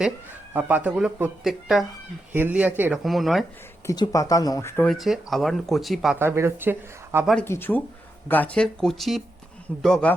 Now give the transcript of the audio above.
আর পাতাগুলো প্রত্যেকটা হেলদি আছে এরকমও নয়, কিছু পাতা নষ্ট হয়েছে, আবার কচি পাতা বেরোচ্ছে, আবার কিছু গাছের কচি ডগা।